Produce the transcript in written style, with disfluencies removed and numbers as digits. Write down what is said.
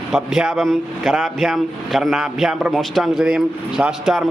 పద్భ్యాం కరాభ్యాం కర్ణాభ్యాం ప్రమోష్టాంజలిం. సాష్టాంగ.